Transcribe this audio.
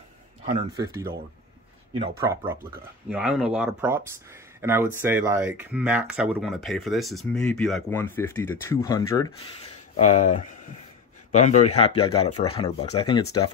$150, you know, prop replica. You know, I own a lot of props, and I would say like max I would want to pay for this is maybe like 150 to 200. But I'm very happy I got it for 100 bucks. I think it's definitely